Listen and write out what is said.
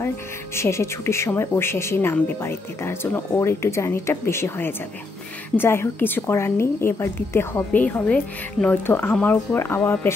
শেষে ছুটির সময় ও শেষেই নামবে বাড়িতে, তার জন্য ওর একটু জার্নিটা বেশি হয়ে যাবে। যাই হোক, কিছু করার নেই, এবার দিতে হবেই হবে, নয়তো আমার উপর আবার।